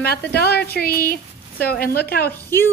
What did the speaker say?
I'm at the Dollar Tree. And look how huge.